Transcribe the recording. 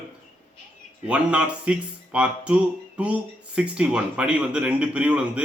106 Part 2 261 படி வந்து ரெண்டு பிரிவுல வந்து.